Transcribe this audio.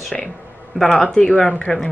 But I'll update you where I'm currently.